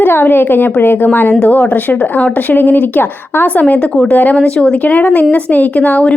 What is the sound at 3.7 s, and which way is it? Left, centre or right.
Speech, centre.